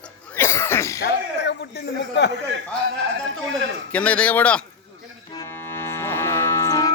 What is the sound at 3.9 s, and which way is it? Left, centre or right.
Speech, centre.